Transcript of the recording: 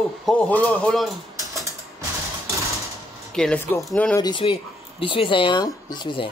Hold on, hold on. Okay, let's go. No, this way. This way, sayang. This way, sayang.